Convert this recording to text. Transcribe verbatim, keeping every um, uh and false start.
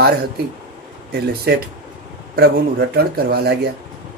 હતી એટલે શેઠ પ્રભુનું રટણ કરવા લાગ્યા.